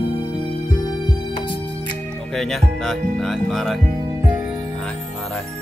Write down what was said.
Ok nhá, đây, đấy, loa đây. Đấy, loa đây.